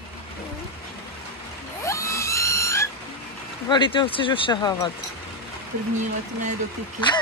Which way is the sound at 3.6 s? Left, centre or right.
Centre.